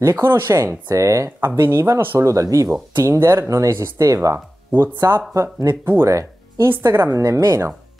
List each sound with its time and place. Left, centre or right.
0.0 s speech: right
1.5 s speech: right
2.7 s speech: right